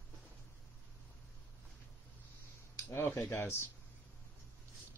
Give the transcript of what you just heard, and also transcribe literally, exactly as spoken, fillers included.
Okay, guys.